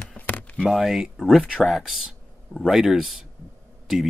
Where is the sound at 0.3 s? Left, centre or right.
Left.